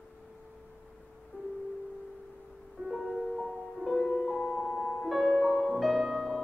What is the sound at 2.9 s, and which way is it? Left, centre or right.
Music, centre.